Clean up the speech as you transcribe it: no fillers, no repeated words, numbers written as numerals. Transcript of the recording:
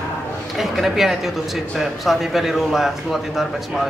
Ehkä ne pienet jutut sitten, saatiin peli rullaa ja luotiin tarpeeksi.